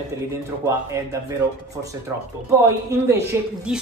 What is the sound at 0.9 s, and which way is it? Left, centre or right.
Speech, centre.